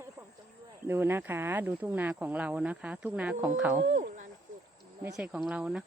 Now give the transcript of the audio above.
ดูนะคะ ดูทุ่งนาของเรานะคะ ทุ่งนาของเขา ไม่ใช่ของเรานะ